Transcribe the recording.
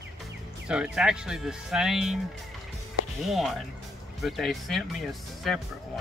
So it's actually the same one, but they sent me a separate one.